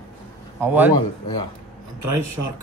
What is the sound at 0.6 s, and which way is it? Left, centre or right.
Speech, centre.